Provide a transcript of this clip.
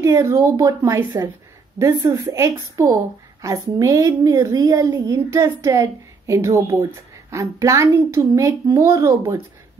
A robot myself. This is Expo has made me really interested in robots. I'm planning to make more robots.